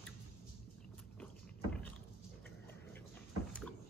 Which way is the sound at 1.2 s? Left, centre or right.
Centre.